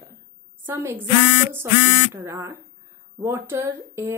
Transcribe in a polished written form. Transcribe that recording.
Some examples of matter are water, air,